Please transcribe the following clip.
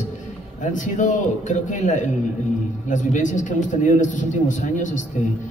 Han sido, creo que las vivencias que hemos tenido en estos últimos años.